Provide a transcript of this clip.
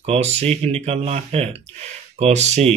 Cos C ही निकालना है, cos सी।